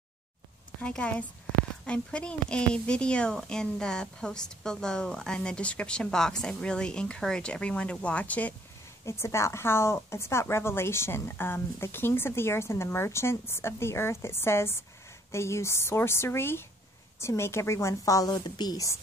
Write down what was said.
Hi guys, I'm putting a video in the post below in the description box. I really encourage everyone to watch it. It's about Revelation. The kings of the earth and the merchants of the earth, it says they use sorcery to make everyone follow the beast.